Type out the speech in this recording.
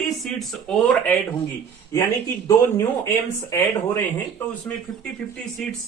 Seats और add होंगी, यानी कि दो new AIIMS add हो रहे हैं तो उसमें 50-50 सीट्स।